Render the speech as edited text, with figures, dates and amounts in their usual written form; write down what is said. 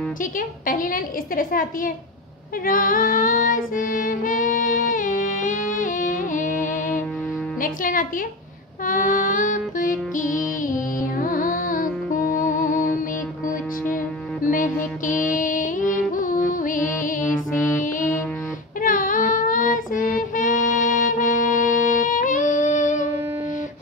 ठीक है, पहली लाइन इस तरह से आती है, राज है। नेक्स्ट लाइन आती है, आपकी आँखों में कुछ महके हुए से राज है।